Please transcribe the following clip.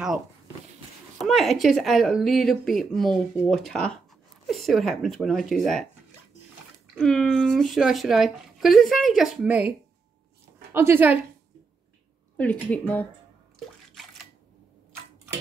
Help. I might just add a little bit more water. Let's see what happens when I do that. Should I? Because it's only just me. I'll just add a little bit more.